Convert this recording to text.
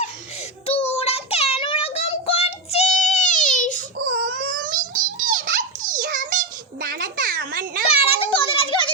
তোরা কেন ওরকম করছিস? ও মমি দিদি, এবার কি হবে? দাঁড়া তো, আমার না। দাঁড়া তো, তোদের আজকে।